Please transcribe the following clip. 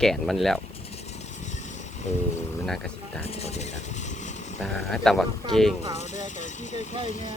ก่นมันแล้ว เออ นางก็สิตัดบ่เด้นะ ตาย แต่ว่าเก่ง สาวแดงแต่ที่ใกล้ๆ เนี่ย